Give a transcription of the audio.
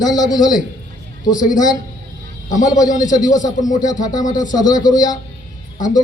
लागू झाले, तो संविधान अंमलबजावणीचा दिवस आपण मोठ्या थाटामाटात साजरा करूया. आंदोलन.